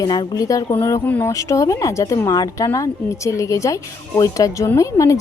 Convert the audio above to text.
ব্যানারগুলি তো আর কোনো রকম নষ্ট হবে না, যাতে মাড়টা না নিচে লেগে যায়, ওইটার জন্যই মানে।